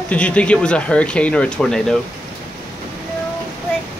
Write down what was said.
Did you think it was a hurricane or a tornado? No, but